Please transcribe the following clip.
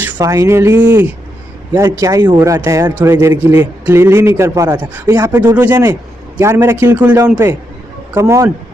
Finally यार क्या ही हो रहा था यार, थोड़ी देर के लिए क्लियर ही नहीं कर पा रहा था। यहाँ पे दो दो जने यार, मेरा किल कूल डाउन पे, कम ऑन।